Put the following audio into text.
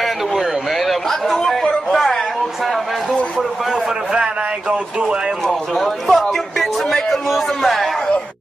The world, man. I do it for the vine. One time, man. Do it for the vine. Do it for the vine. I ain't gonna do it. I ain't gonna do it. Fuck your bitch and make her lose her mind.